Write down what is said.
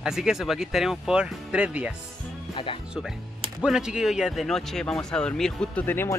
Así que eso, pues aquí estaremos por 3 días. Acá, súper. Bueno, chiquillos, ya es de noche, vamos a dormir. Justo tenemos